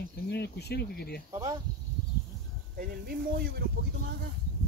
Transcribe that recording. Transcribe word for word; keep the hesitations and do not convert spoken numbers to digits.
No escuché lo que quería. Papá, en el mismo hoyo, pero un poquito más acá.